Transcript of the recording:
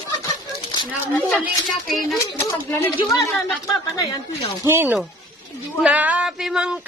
Namuli na kay napaglamig. Joanna, nakbatanay, an kuyaw. Hino? Naapi man